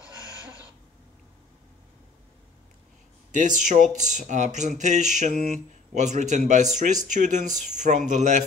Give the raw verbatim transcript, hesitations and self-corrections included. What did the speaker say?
This short uh, presentation was written by three students from the left.